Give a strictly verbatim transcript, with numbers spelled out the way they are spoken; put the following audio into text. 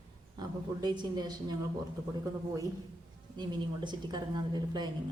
അപ്പോൾ ഫുഡ് കഴിച്ചതിന് ശേഷം ഞങ്ങൾ പുറത്തു കൂടെയൊക്കെ ഒന്ന് പോയി നിമിനിയും കൊണ്ട് ചുറ്റി കറങ്ങാന്നുള്ളൊരു പ്ലാനിങ്.